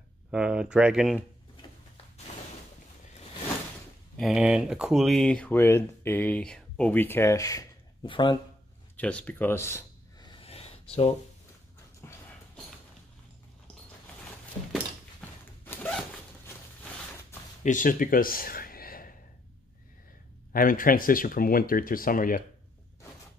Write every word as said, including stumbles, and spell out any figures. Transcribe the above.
uh, Dragon, and a Coolie with a O V cache in front, just because. So it's just because I haven't transitioned from winter to summer yet.